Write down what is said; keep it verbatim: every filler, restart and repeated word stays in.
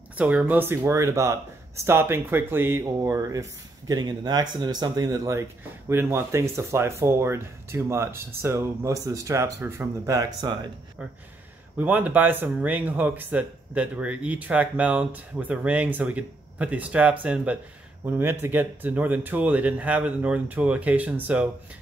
So we were mostly worried about stopping quickly or if getting into an accident or something, that like we didn't want things to fly forward too much. So most of the straps were from the back side. We wanted to buy some ring hooks that, that were E-track mount with a ring so we could put these straps in, but when we went to get to Northern Tool, they didn't have it at the Northern Tool location, so